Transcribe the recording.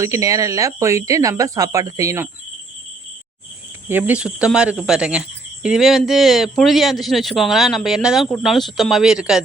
நேரம் இல்லை, போயிட்டு நம்ம சாப்பாடு செய்யணும். எப்படி சுத்தமாக இருக்குது பாருங்க. இதுவே வந்து புழுதியாக இருந்துச்சுன்னு வச்சுக்கோங்களேன், நம்ம என்ன தான் கூட்டினாலும் சுத்தமாகவே இருக்காது.